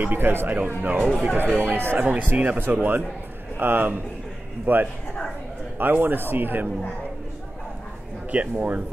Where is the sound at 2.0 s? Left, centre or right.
Right.